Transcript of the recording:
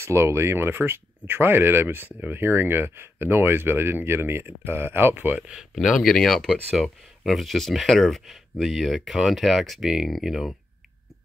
Slowly. When I first tried it, I was hearing a noise, but I didn't get any output. But now I'm getting output, so I don't know if it's just a matter of the contacts being, you know,